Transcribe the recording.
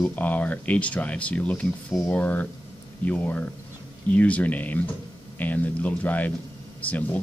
Our H drive, so you're looking for your username and the little drive symbol.